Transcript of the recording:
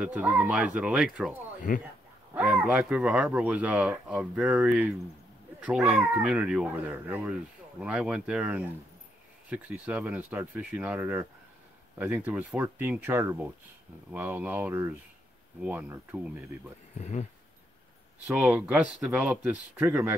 To the demise of the lake trout. And Black River Harbor was a very trolling community over there. There was, when I went there in '67 and started fishing out of there, I think there was 14 charter boats. Well, now there's one or two maybe, but. So Gus developed this trigger